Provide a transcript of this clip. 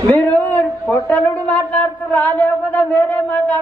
మీరు పొట్టలుడు మాట్లాడుతున్నా లేకపోతే వేరే మాట్లాడుతున్నారు.